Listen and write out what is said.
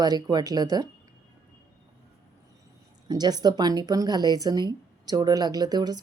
बारीक वाटलं तर. जास्त पाणी पण घालायचं नाही, जेवढं लागलं तेवढंच.